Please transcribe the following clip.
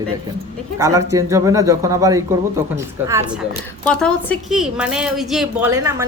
দেখেন colour change হবে না, যখন আবার এই করব তখন স্ক্র্যাচ চলে যাবে। কথা হচ্ছে কি, মানে ওই যে বলে না, মানে।